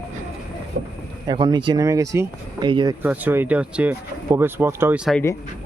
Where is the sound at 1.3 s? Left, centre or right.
Centre.